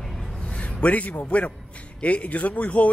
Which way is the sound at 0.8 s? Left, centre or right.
Left.